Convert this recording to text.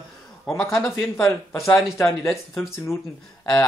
Und man kann auf jeden Fall wahrscheinlich da in die letzten 15 Minuten